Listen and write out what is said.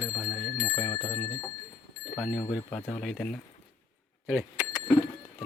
बांधणार आहे मोकळ्या वातावरणामध्ये. पाणी वगैरे पाजावं लागेल त्यांना. चले.